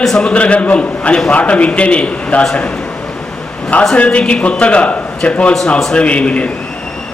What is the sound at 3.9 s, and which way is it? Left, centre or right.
A man's voice, left.